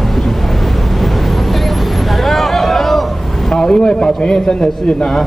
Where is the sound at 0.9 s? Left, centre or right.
Centre.